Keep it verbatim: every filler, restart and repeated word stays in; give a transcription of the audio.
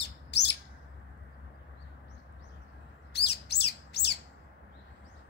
(no speech)